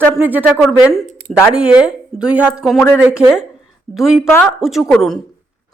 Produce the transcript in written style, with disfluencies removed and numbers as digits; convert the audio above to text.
আপনি যেটা করবেন, দাঁড়িয়ে দুই হাত কোমরে রেখে দুই পা উঁচু করুন।